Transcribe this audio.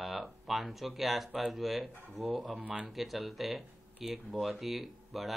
500 के आसपास जो है वो हम मान के चलते हैं कि एक बहुत ही बड़ा।